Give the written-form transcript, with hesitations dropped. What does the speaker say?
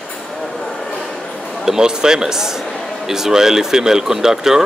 The most famous Israeli female conductor.